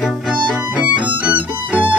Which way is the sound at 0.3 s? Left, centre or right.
Centre.